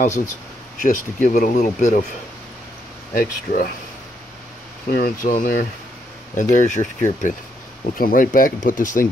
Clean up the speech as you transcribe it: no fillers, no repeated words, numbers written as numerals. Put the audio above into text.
Thousandths, just to give it a little bit of extra clearance on there. And there's your secure pin. We'll come right back and put this thing